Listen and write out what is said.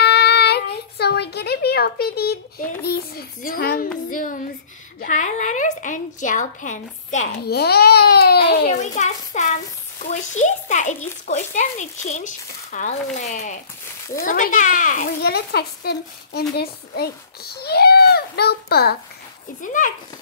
So we're gonna be opening these Tsum Tsums highlighters and gel pen set. Yay! And here we got some squishies that if you squish them, they change color. Look at that! We're gonna text them in this like cute notebook. Isn't that